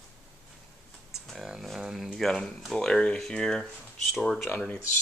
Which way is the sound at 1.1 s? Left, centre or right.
Centre.